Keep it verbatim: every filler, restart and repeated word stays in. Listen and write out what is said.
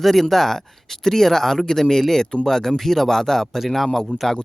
ಇದರಿಂದ ಸ್ತ್ರೀಯರ ಆರೋಗ್ಯದ ಮೇಲೆ ತುಂಬ ಗಂಭೀರವಾದ ಪರಿಣಾಮ ಉಂಟಾಗುತ್ತದೆ.